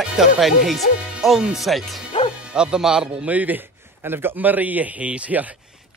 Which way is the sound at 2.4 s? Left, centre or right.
Right.